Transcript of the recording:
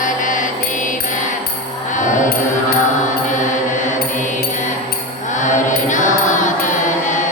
Shiva Arunachal Shiva Arunachal.